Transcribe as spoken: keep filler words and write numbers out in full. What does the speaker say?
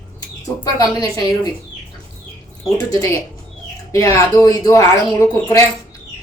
Super combination ಈರುಳ್ಳಿ ಊಟದ ಜೊತೆಗೆ. ಯಾ- ಅದು ಇದು ಹಾಳು ಮೂಳು ಕುರ್ಕುರೆ.